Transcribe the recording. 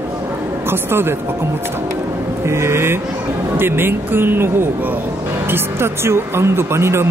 カスタードやつばっか持ってた。へえ。で、麺くんの方がピスタチオバニラ。